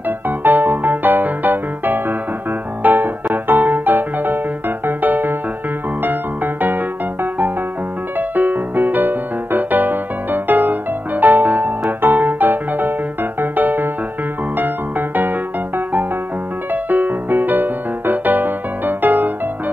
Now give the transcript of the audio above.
(no speech)